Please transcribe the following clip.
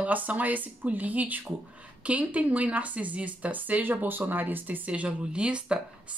Relação a esse político, quem tem mãe narcisista, seja bolsonarista e seja lulista,